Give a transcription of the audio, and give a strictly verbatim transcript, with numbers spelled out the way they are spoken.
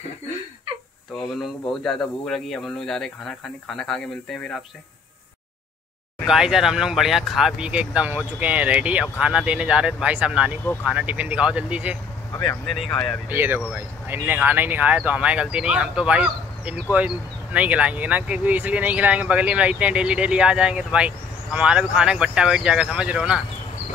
तो अब हम लोगों को बहुत ज़्यादा भूख लगी है, हम लोग जा रहे हैं खाना खाने, खाना खा के मिलते हैं फिर आपसे। गाइस यार हम लोग बढ़िया खा पी के एकदम हो चुके हैं रेडी और खाना देने जा रहे थे भाई साहब नानी को। खाना टिफिन दिखाओ जल्दी से। अबे हमने नहीं खाया अभी। ये देखो भाई इनने खाना ही नहीं खाया तो हमारी गलती नहीं, हम तो भाई इनको नहीं खिलाएंगे ना, क्योंकि इसलिए नहीं खिलाएंगे, बगल में रहते हैं, डेली डेली आ जाएंगे तो भाई हमारा भी खाना बट्टा बैठ जाएगा, समझ रहे हो ना।